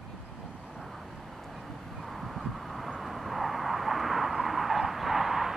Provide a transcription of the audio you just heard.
(no speech)